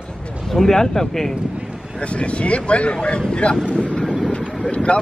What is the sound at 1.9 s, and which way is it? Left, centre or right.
Speech, left.